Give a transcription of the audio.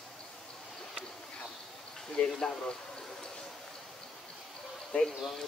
និយាយដាក់ប្រូតែង។